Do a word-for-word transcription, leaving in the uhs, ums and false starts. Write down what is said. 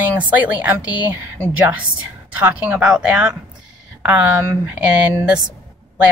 Slightly empty just talking about that. Um, and this